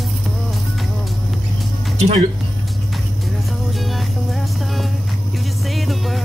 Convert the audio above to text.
金枪鱼。